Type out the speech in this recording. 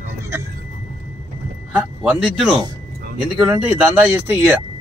100 ఇద్దును. ఎందుకంటే ఈ దందా చేస్తే ఇయ్య.